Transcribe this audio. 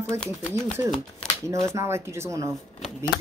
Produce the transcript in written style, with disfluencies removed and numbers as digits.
Conflicting for you too. You know, it's not like you just want to be.